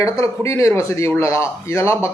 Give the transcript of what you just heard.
இடத்துல குடிநீர் வசதி உள்ளதா? இதெல்லாம்.